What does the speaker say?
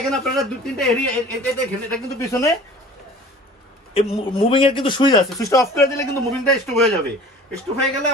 দেখেন আপনারা দুই তিনটা এরিয়া, এটা দেখেন, এটা কিন্তু পিছনে মুভিং এর কিন্তু সুইচ আছে, সুইচটা অফ করে দিলে কিন্তু মুভিংটা স্টপ হয়ে যাবে। স্টপ হয়ে গেলে।